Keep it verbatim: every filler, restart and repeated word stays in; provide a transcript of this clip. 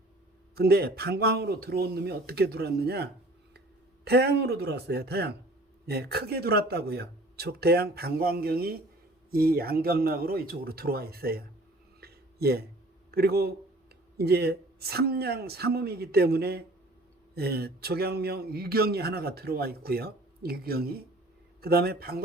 근데 방광으로 들어온 놈이 어떻게 들어왔느냐? 태양으로 들어왔어요. 태양. 예, 크게 들어왔다고요. 족태양 방광경이 이 양경락으로 이쪽으로 들어와 있어요. 예. 그리고 이제 삼양 삼음이기 때문에 예, 족양명 유경이 하나가 들어와 있고요. 유경이. 그 다음에 방광.